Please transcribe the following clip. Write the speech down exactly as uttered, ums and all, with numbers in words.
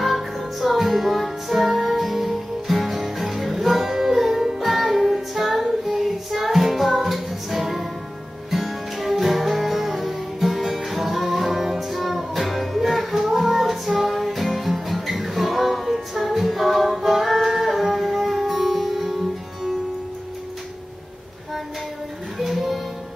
กเขาจนหมดใจ อย่าหลงลืมไปว่าทำให้ใจต้องเจ็บ แค่ไหน ขอโทษนะหัวใจ ก็ขอให้ทำต่อไป เพราะในวันนี้